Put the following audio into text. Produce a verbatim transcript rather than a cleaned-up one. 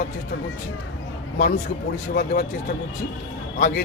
চেষ্টা করছি, মানুষকে পরিষেবা দেওয়ার চেষ্টা করছি। আগে।